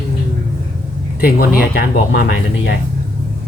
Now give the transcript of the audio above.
ถึงวันนี้อาจารย์บอกมาใหม่แล้วนี่ยาย